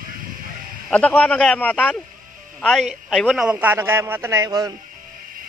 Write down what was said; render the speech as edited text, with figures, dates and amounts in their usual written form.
Adda kuana gayam atan? Ay, wen, awan ka na gayam atan eh, wen.